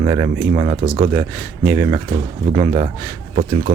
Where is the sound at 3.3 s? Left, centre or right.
Right.